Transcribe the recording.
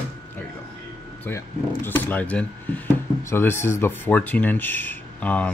There you go. So yeah, just slides in. So this is the 14-inch.